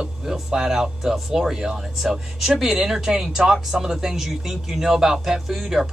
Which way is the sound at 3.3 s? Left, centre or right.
Centre.